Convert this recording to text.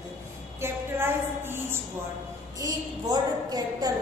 Capitalize each word. एक word capital.